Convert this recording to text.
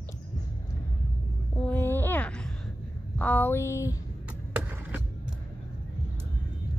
Yeah. Ollie.